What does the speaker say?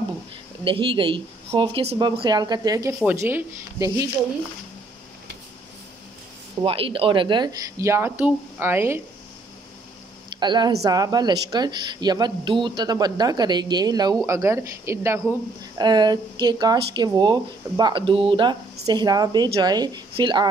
नहीं गई। खौफ के सबब ख्याल करते हैं कि फ़ौजें नहीं गई। वाइन और अगर या तो आए अल-अहज़ाब लश्कर, यवद्दू तमन्ना करेंगे, लऊ अगर, इन्नहुम के काश के वो बादूना सहरा में जाए, फिल।